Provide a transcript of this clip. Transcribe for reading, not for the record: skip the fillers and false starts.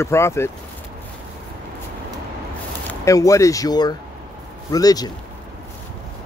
Prophet? And what is your religion?